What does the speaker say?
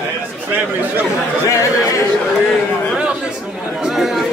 It's a family show.